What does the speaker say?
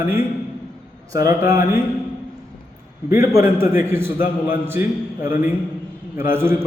आणि चराटा आणि बीडपर्यंत देखील सुद्धा मुलांची रनिंग राजुरी.